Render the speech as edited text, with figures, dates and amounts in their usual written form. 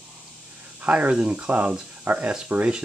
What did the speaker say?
Higher than clouds are aspirations.